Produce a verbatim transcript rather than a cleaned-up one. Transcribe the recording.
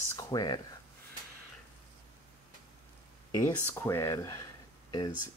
Squared. A squared is